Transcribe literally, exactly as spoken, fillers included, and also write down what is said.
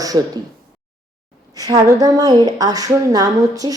সরস্বতী। সারদা মায়ের আসল নাম হচ্ছে।